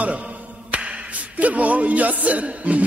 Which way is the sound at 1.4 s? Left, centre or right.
Right.